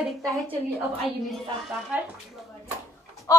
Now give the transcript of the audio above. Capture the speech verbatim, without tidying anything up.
दिखता है। चलिए अब आइए मेरे साथ बाहर।